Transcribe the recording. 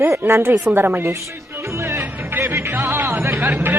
நன்றி சுந்தர மகேஷ்.